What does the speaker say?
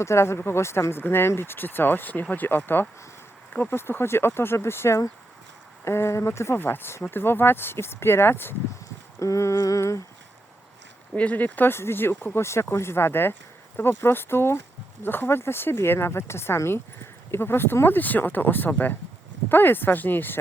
Teraz, żeby kogoś tam zgnębić czy coś, nie chodzi o to. Tylko po prostu chodzi o to, żeby się motywować. Motywować i wspierać. Jeżeli ktoś widzi u kogoś jakąś wadę, to po prostu zachować dla siebie nawet czasami i po prostu modlić się o tą osobę. To jest ważniejsze.